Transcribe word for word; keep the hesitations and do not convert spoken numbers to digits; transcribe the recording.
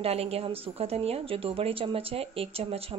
डालेंगे हम सूखा धनिया जो दो बड़े चम्मच है, एक चम्मच हम।